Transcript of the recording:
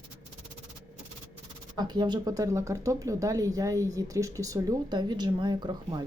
Так, я вже потерла картоплю, далі я її трішки солю та віджимаю крохмаль.